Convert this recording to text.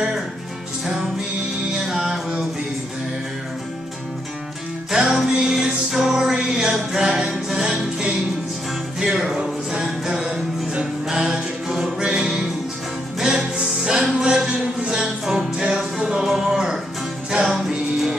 Just tell me and I will be there. Tell me a story of dragons and kings, heroes and villains and magical rings, myths and legends and folk tales galore. Tell me.